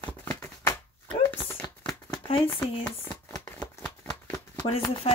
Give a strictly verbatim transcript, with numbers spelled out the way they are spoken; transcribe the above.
Oops. Pisces. What is the